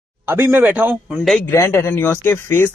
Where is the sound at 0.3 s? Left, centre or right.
Right.